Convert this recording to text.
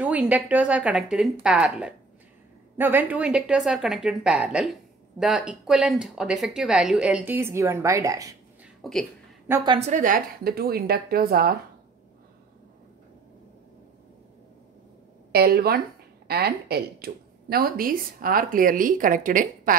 Two inductors are connected in parallel. Now when two inductors are connected in parallel, the equivalent or the effective value LT is given by dash. Okay. Now consider that the two inductors are L1 and L2. Now these are clearly connected in parallel.